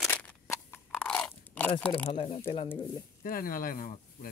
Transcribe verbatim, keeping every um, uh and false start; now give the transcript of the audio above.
ব্যাস করে ভালো লাগে না তেলানি করলে। তেলানি ভালো লাগে না আমার।